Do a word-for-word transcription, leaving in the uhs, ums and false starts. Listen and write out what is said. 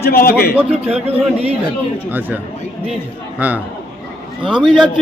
দশ বছর ছেলেকে ধরে নিয়েই যাচ্ছে। আচ্ছা। নিয়ে যাচ্ছে। হ্যাঁ। আমি যাচ্ছি।